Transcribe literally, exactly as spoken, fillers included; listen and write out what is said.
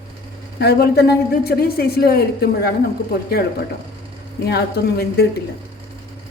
അതുപോലെ തന്നെ ഇത് ചെറിയ സൈസിൽ ഇരിക്കുമ്പോഴാണ് നമുക്ക് പൊരിക്കാൻ എളുപ്പം കേട്ടോ. ഇനി അകത്തൊന്നും വെന്ത് കിട്ടില്ല.